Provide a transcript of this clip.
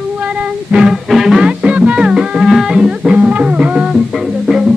Waranka caashaqa.